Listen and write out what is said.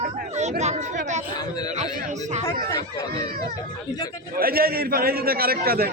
এই বাক্সটা আজকে সাদা। এই যে ইরফান, এই যে দেখ আরেকটা দেখ।